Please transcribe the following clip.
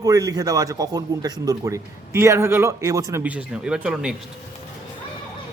করে লিখে দেওয়া আছে কখন কোনটা সুন্দর করে। ক্লিয়ার হয়ে গেল এ বচনে বিশেষ নিয়ম। এবার চলো নেক্সট।